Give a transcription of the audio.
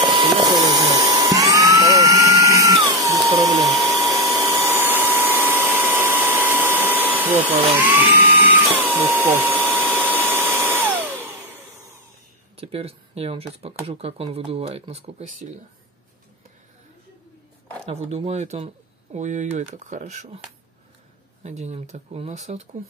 Я возьму. Пожалуйста, без проблем. Вот, пожалуйста. Легко. Теперь я вам сейчас покажу, как он выдувает, насколько сильно. А выдувает он, ой-ой-ой, как хорошо. Оденем такую насадку.